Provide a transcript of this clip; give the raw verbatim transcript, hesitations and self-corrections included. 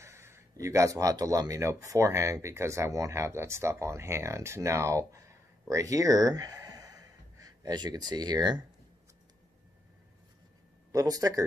You guys will have to let me know beforehand because I won't have that stuff on hand. Now, right here, as you can see here, little stickers.